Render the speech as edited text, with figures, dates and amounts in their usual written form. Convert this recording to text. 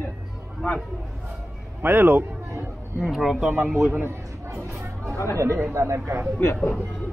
បាន មិនទេលោក រំតបានមួយផងនេះ នេះដាក់ណែនកា នេះ។